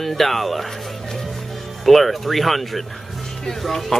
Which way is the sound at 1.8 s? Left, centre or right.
Centre.